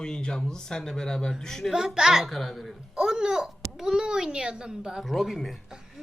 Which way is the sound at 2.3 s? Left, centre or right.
Centre.